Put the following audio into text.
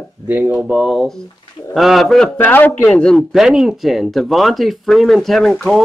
Dingle balls. For the Falcons in Bennington, Devonta Freeman, Tevin Coleman.